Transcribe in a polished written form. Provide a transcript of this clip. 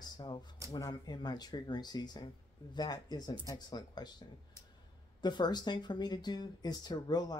Myself when I'm in my triggering season? That is an excellent question. The first thing for me to do is to realize